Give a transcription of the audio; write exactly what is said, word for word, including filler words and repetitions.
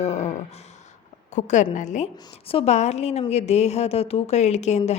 ಕುಕ್ಕರ್ನಲ್ಲಿ. So barley ನಮಗೆ ದೇಹದ ತೂಕ ಇಳಿಕೆಯಿಂದ.